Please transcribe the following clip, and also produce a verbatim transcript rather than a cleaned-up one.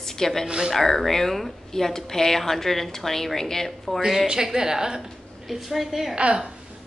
Given with our room, you have to pay a hundred and twenty ringgit for it. Did you check that out? It's right there. Oh.